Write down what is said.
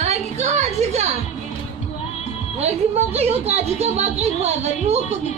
Angĩkatika. Makima kayo katika makai mwathani ũkũthi.